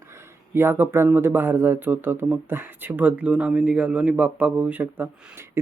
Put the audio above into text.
या कपड्यांमध्ये बाहेर जायचं होतं, तर मग त्याचे बदलून आम्ही निघालो. आणि बाप्पा बघू शकता.